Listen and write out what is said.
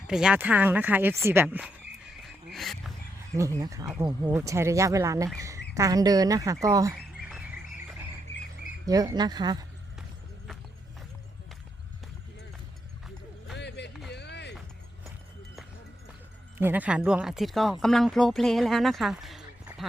ระยะทางนะคะ FC แบบ นี่นะคะโอ้โหใช้ระยะเวลาในการเดินนะคะก็ เยอะนะคะ เนี่ยนะคะ ดวงอาทิตย์ก็กำลังโพลเพลแล้วนะคะ